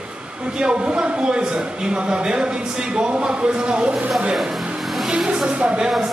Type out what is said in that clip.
Porque alguma coisa em uma tabela tem que ser igual a uma coisa na outra tabela. O que que essas tabelas